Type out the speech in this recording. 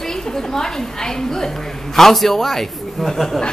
Good morning. I am good. How's your wife?